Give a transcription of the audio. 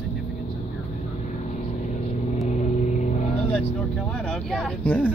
Significance of your return here? Is this a school? Oh, that's North Carolina. Okay. Yeah.